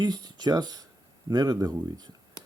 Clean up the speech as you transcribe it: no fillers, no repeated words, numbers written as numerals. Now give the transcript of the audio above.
Час не редагується.